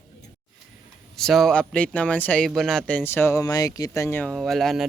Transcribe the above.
So update naman sa ibon natin. So makikita nyo wala na.